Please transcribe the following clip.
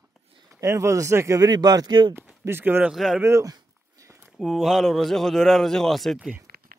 En fazla seh kevirî bar dike, 20 kevira dixe erebê de û halo rezê xwe dora rezê xwe asê dike.